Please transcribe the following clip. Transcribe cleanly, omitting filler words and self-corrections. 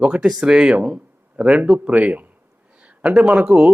ఒకటి శ్రేయం, రెండు ప్రేయం. అంటే మనకు